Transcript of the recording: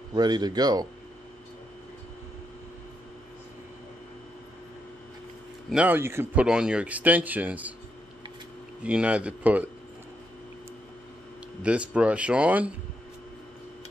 Ready to go. Now you can put on your extensions. You can either put this brush on.